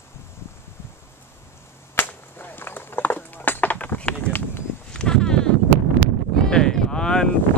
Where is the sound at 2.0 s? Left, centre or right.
Left.